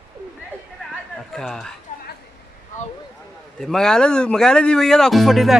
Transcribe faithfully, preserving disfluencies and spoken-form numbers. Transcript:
Marka dee magaaladu magaaladiiba iyadaa ku fadhida.